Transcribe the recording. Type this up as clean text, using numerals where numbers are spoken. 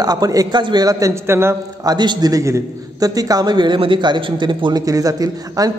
आपण एकाच वेळेला त्यांना आदेश दिले गेले तर ती कामं वेळेमध्ये कार्यक्षमतेने पूर्ण केली जातील आणि.